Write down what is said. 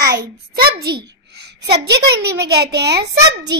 सब्जी। सब्जी को हिंदी में कहते हैं सब्जी।